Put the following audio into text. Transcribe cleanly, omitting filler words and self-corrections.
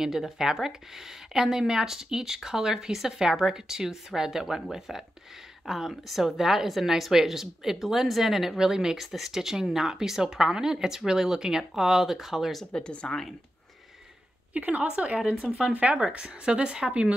Into the fabric, and they matched each color piece of fabric to thread that went with it. So that is a nice way. It blends in and it really makes the stitching not be so prominent. It's really looking at all the colors of the design. You can also add in some fun fabrics. So this Happy